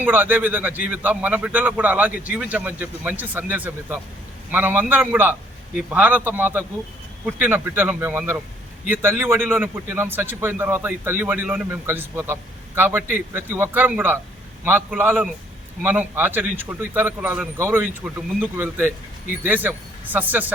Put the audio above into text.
కూడా అదే విధంగా జీవిద్దాం, మన బిడ్డలకు కూడా అలాగే జీవించమని చెప్పి మంచి సందేశం ఇద్దాం. మనమందరం కూడా ఈ భారత మాతకు పుట్టిన బిడ్డలం. మేమందరం ఈ తల్లి వడిలోనే పుట్టినాం, చచ్చిపోయిన తర్వాత ఈ తల్లి వడిలోనే మేము కలిసిపోతాం. కాబట్టి ప్రతి ఒక్కరం కూడా మా కులాలను మనం ఆచరించుకుంటూ ఇతర కులాలను గౌరవించుకుంటూ ముందుకు వెళ్తే ఈ దేశం సస్య.